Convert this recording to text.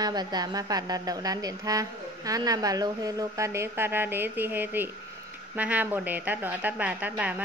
Bà Già Ma Phạt Đạt Đậu Đan Điện Tha Á Na Bà Lô Hê Lô Ca Đế Ca Ra Đế Di Hê Dị Ma Ha Bồ Đề Tát Đọa Tát Bà Tát Bà Ma.